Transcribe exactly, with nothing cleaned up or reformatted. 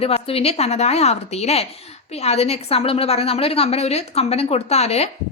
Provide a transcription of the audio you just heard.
ഒരു വസ്തുവിന്റെ തനതായ ആവൃത്തി അല്ലേ? അതിന് എക്സാമ്പിൾ നമ്മൾ പറയുന്നത്, നമ്മളൊരു കമ്പനം ഒരു കമ്പനം കൊടുത്താൽ.